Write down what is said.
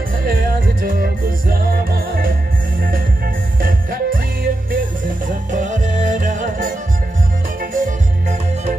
Hazitokuzama kati ya miezi za.